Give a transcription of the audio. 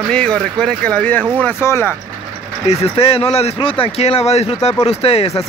Amigos, recuerden que la vida es una sola. Y si ustedes no la disfrutan, ¿quién la va a disfrutar por ustedes? Así.